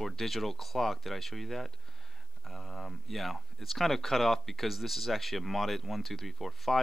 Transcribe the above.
For digital clock, did I show you that? Yeah, it's kind of cut off because this is actually a modded 1, 2, 3, 4, 5.